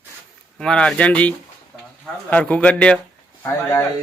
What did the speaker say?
અમારા અર્જનજી હરખું કરી દે. Hi guys.